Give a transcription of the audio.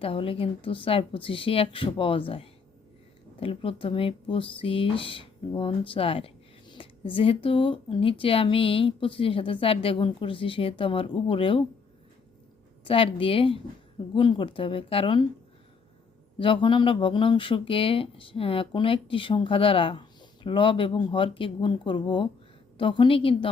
তাহলে কিন্তু 4 25-এ 100 পাওয়া যায়। তাহলে প্রথমে 25 গুণ 4, যেহেতু নিচে আমি 25-এর সাথে 4 দিয়ে গুণ করেছি, সেহেতু আমার উপরেও 4 দিয়ে গুণ করতে হবে, কারণ যখন আমরা ভগ্নাংশকে কোনো একটি সংখ্যা দ্বারা লব এবং হরকে গুণ করব, তখনই কিন্তু।